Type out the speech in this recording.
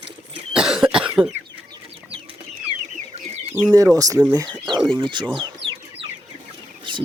І не рослими, але нічого. Всі.